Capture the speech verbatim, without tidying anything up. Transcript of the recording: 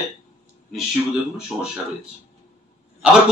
নিশ্চয়ই বোধহয় কোনো সমস্যা রয়েছে। আবার।